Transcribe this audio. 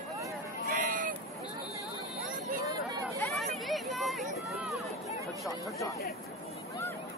Touch shot, touch shot.